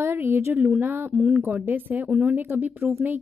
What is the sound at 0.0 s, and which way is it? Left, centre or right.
Speech, right.